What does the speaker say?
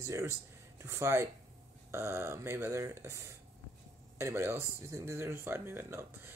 Deserves to fight Mayweather. If anybody else you think deserves to fight Mayweather? No.